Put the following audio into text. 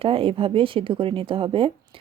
এভাবে সিদ্ধ করে নিতে হবে।